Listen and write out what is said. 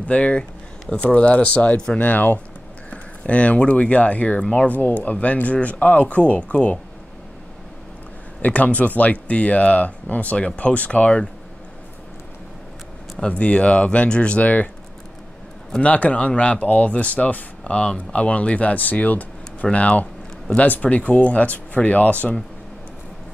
There. I'll throw that aside for now. And what do we got here? Marvel Avengers. Oh, cool, cool. It comes with like the almost like a postcard of the Avengers there. I'm not going to unwrap all of this stuff. I want to leave that sealed for now. But that's pretty cool. That's pretty awesome.